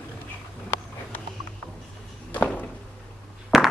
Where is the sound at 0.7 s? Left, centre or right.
Left.